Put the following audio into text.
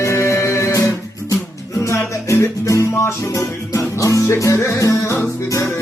Nerede erittim maaşımı bilmem. Az şekere az bibere.